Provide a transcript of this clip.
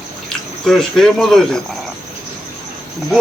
তো সে মজা হয়েছে।